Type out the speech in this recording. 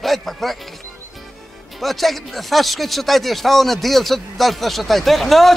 Prek, pak, prek. Po çek, thash shkoj që tajti është në diell, që dal thash që tajti. Të.